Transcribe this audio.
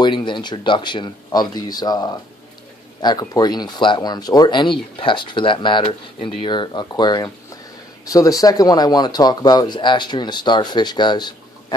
Avoiding the introduction of these Acropora eating flatworms, or any pest for that matter, into your aquarium. So the second one I want to talk about is Asterina starfish, guys.